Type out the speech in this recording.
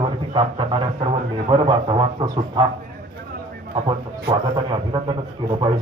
वरती काम करणाऱ्या सर्व लेबर बांधवांचं सुद्धा आपण स्वागत आणि अभिनंदनच केलं पाहिजे.